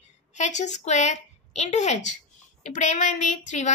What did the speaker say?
H square into h. ఇప్పుడు ఏమైంది? 3.